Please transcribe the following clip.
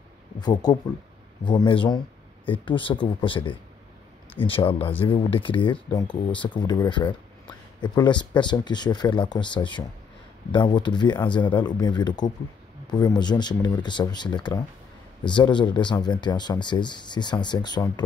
Vos couples, vos maisons et tout ce que vous possédez. Inch'Allah, je vais vous décrire donc ce que vous devrez faire. Et pour les personnes qui souhaitent faire la consultation dans votre vie en général ou bien vie de couple, vous pouvez me joindre sur mon numéro qui s'affiche sur l'écran: 00221 76 605 63.